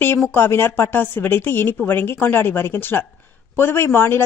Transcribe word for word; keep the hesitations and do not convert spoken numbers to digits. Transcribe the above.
திமுகவினர் பட்டாசு வெடித்து இனிப்பு வழங்கி கொண்டாடி வருகின்றனர். புதுவை மாநில.